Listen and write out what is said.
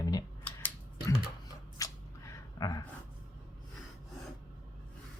ไหมเนี่ย